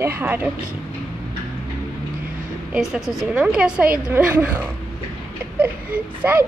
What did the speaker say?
Terrário aqui. Esse tatuzinho não quer sair do meu mão. Sai.